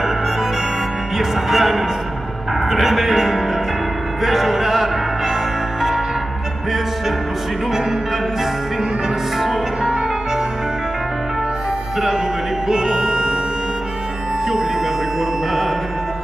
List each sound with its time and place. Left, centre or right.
1.1 s music: centre
2.7 s speech: centre
4.2 s music: centre
12.6 s music: centre